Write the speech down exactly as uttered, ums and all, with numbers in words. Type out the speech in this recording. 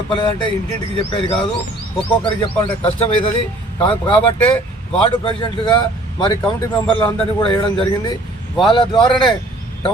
చెప్పలేదంటే ఇంటింటికి చెప్పేది కాదు, ఒక్కొక్కరికి చెప్పాలంటే కష్టమవుతుంది. కాబట్టే వార్డు ప్రెసిడెంట్గా మరి కమిటీ మెంబర్లు అందరినీ కూడా వేయడం జరిగింది. వాళ్ళ ద్వారానే.